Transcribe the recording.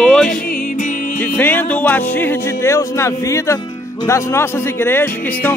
Hoje e vendo o agir de Deus na vida das nossas igrejas que estão